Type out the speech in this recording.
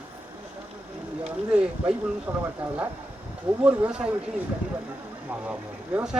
இங்கே வந்து பைபிள்னு சொல்ல தேவையில்ல, ஒவ்வொரு விவசாய வீட்லையும் இது கண்டிப்பாக இருக்கணும். விவசாய.